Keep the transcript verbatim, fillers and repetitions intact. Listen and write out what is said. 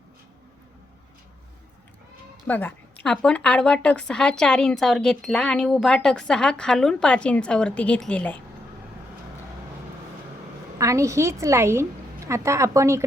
बघा, आपण आडवा टक्स हा चार इंचावर घेतला आणि उभा टक्स हा खालून पाच इंचावरती घेतलेला आहे. आणि हीच लाईन आता आपण इकडे.